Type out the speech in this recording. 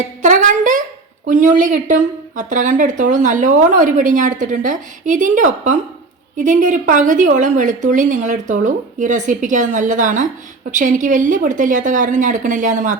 എത്ര കണ്ട് കുഞ്ഞുള്ളി കിട്ടും അത്ര കണ്ട് എടുത്തോളൂ. നല്ലോണം ഒരു പിടി ഞാൻ എടുത്തിട്ടുണ്ട്. ഇതിന്റെ ഒപ്പം ഇതിന്റെ ഒരു പകുതിയോളം വെളുത്തുള്ളി നിങ്ങൾ എടുത്തോളൂ. ഈ റെസിപ്പിക്ക് അത് നല്ലതാണ്. പക്ഷേ എനിക്ക് വലിയ പിടുത്തമില്ലാത്ത കാരണം ഞാൻ എടുക്കണില്ല എന്ന് മാത്രം.